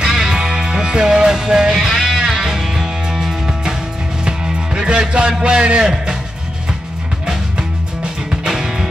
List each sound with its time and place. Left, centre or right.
0.0 s music: centre
5.4 s a man's voice: right
7.2 s music: right